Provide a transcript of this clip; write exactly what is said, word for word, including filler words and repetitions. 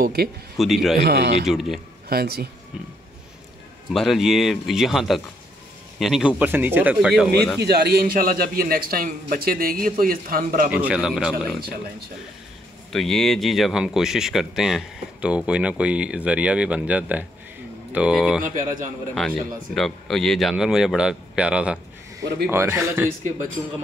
होके खुद ही ड्राई हाँ। ये जुड़ जाए। हाँ जी। बहरहाल ये यहाँ तक, यानी कि ऊपर से नीचे तक फटा हुआ था। ये उम्मीद की जा रही है इंशाल्लाह जब ये नेक्स्ट टाइम बच्चे देगी तो ये थान बराबर हो जाएंगे। इंशाल्लाह बराबर हो इंशाल्लाह इंशाल्लाह। तो ये जी जब हम कोशिश करते हैं तो कोई ना कोई ज़रिया भी बन जाता है। तो कितना प्यारा जानवर है हाँ जी, माशाल्लाह से। डॉक्टर ये जानवर मुझे बड़ा प्यारा था। और अभी और माशाल्लाह जो इसके बच्चों का।